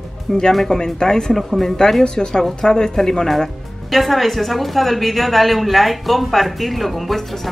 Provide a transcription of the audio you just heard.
Ya me comentáis en los comentarios si os ha gustado esta limonada. Ya sabéis, si os ha gustado el vídeo, dale un like, compartirlo con vuestros